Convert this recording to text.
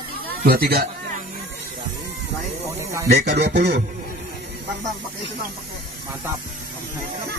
23. DK 20. Bang, bang, pakai itu bang, pakai. Mantap.